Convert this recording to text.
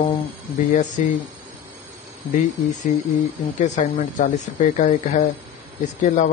BSc, DECE इनके assignment 40 रुपये का एक है। इसके अलावा।